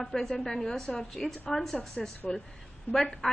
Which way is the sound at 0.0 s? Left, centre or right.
Centre.